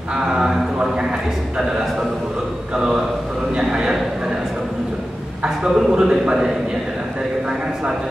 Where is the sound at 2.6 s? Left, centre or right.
Centre.